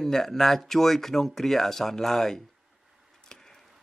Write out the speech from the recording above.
អ្នកណាជួយក្នុងគ្រាអាសន្នឡើយ។